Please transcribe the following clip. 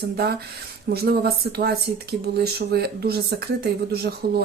Да? Можливо, у вас ситуації такі були, що ви дуже закрита і ви дуже холодна.